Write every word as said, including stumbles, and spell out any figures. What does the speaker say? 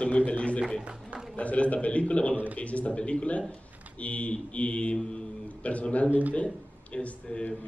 Estoy muy feliz de, que, de hacer esta película, bueno, de que hice esta película y, y personalmente, este...